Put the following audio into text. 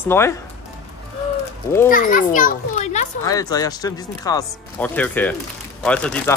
Neu? Oh. Lass die auch holen, lass holen. Alter, ja stimmt, die sind krass. Okay, okay. Leute, die Sachen.